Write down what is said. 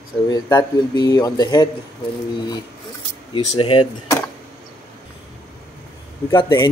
So that will be on the head when we use the head. We got the